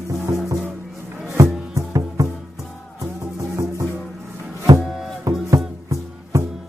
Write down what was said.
(no speech)